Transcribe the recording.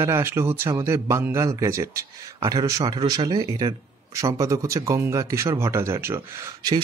আসলো হচ্ছে আমাদের বাঙ্গাল গেজেট 1818 সালে। এটার সম্পাদক হচ্ছে গঙ্গা কিশোর ভট্টাচার্য। সেই